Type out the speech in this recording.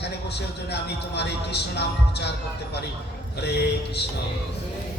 এখানে বসেও যেন আমি তোমার এই কৃষ্ণ নাম প্রচার করতে পারি। হরে কৃষ্ণ।